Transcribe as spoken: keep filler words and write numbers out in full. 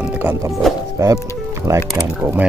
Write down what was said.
Tekan tombol subscribe, like, dan komen.